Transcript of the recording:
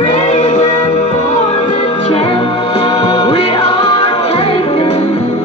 Reason for the chance we are taking.